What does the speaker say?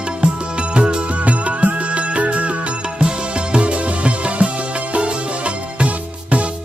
(no speech)